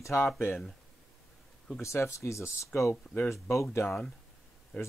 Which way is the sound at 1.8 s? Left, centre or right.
Left.